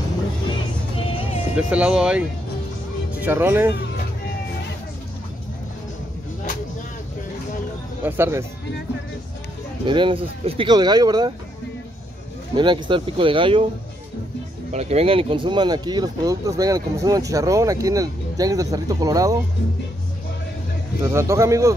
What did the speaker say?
De este lado hay chicharrones. Buenas tardes. Miren, es pico de gallo, ¿verdad? Miren, aquí está el pico de gallo. Para que vengan y consuman aquí los productos, vengan y consuman chicharrón aquí en el Tianguis del Cerrito Colorado. ¿Se les antoja, amigos?